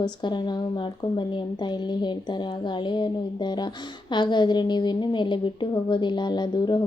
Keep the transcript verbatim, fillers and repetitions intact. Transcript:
ನಾವು ಮಾಡ್ಕೊಂಬನ್ನಿ ಅಂತ ಇಲ್ಲಿ ಹೇಳ್ತಾರೆ. ಆಗ ಅಳಿಯನು ಇದ್ದಾರಾ, ಹಾಗಾದರೆ ನೀವು ಇನ್ನು ಮೇಲೆ ಬಿಟ್ಟು ಹೋಗೋದಿಲ್ಲ ಅಲ್ಲ, ದೂರ.